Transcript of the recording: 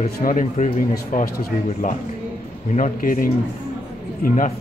But it's not improving as fast as we would like. We're not getting enough.